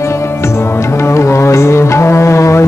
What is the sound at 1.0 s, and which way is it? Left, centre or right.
Music, left.